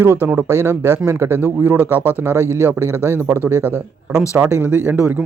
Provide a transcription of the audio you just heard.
Hero தன்னோட பையனை Pac-Man கிட்ட இருந்து உயிரோட காப்பாத்தினாரா இல்லையா அப்படிங்கிறதா இந்த படத்துடைய கதை. படம் ஸ்டார்டிங்லேருந்து எண்டு வரைக்கும்.